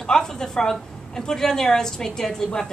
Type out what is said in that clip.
Off of the frog and put it on the arrows to make deadly weapons.